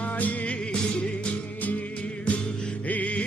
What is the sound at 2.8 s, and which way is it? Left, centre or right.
Music, left.